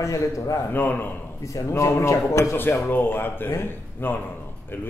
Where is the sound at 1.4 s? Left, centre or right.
Left.